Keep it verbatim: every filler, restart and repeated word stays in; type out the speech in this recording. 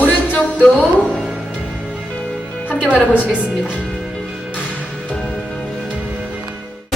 오른쪽도 함께 바라보시겠습니다.